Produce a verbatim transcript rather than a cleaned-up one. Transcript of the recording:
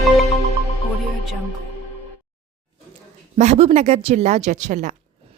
Audio Jungle. Mahabubnagar జిల్లా జడ్చర్ల.